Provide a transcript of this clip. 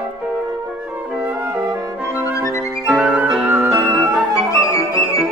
(no speech)